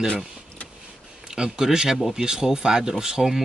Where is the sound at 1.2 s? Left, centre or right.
Centre.